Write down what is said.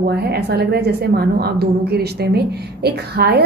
हुआ है। ऐसा लग रहा है जैसे मानो आप दोनों के रिश्ते में एक हायर